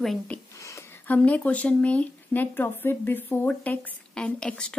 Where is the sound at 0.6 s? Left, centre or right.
Left.